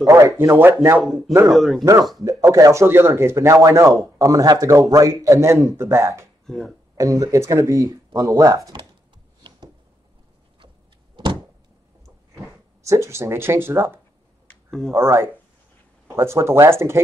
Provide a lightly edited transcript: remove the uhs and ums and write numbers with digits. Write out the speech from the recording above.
All right, you know what? Now, no. Okay, I'll show the other encase, but now I know I'm going to have to go right and then the back. Yeah. And it's going to be on the left. It's interesting. They changed it up. Yeah. All right. Let's let the last encase.